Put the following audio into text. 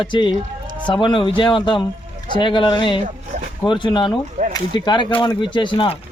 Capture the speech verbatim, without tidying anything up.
వచ్చి సభను విజయవంతం చేయగలరని కోరుచున్నాను. ఇట్టి కార్యక్రమానికి విచ్చేసిన.